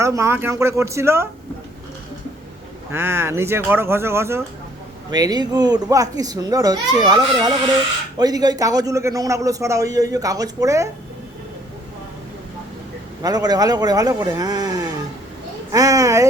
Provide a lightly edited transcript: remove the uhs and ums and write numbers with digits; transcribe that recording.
মামা কেমন করে করছিল? হ্যাঁ, নিচে করো, ঘষো ঘষো। ভেরি গুড, বাহ কি সুন্দর হচ্ছে। ভালো করে ভালো করে ওইদিকে ওই কাগজগুলোকে, নোংরাগুলো সরা, ওই ওই কাগজ পরে ভালো করে ভালো করে ভালো করে। হ্যাঁ হ্যাঁ।